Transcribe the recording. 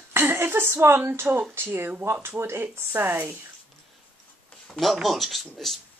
If a swan talked to you, what would it say? Not much, because it's